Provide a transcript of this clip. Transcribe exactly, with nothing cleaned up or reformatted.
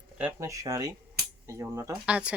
এটা আপনার শাড়ি, এই যে ওড়নাটা। আচ্ছা।